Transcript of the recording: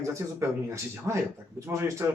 Organizacje zupełnie inaczej działają. Tak? Być może jeszcze